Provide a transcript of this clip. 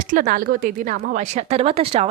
ఆగస్టులో 4వ తేదీన అమావాస్య, తర్వాత శ్రావణ.